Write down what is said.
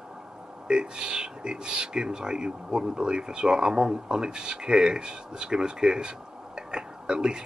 It skims like you wouldn't believe it. So I'm on its case, the skimmer's case, at least.